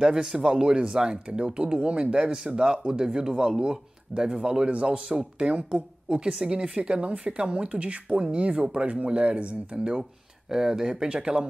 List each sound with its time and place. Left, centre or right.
0.0 s a man's voice: centre; by 9.6 s right
10.5 s a man's voice: centre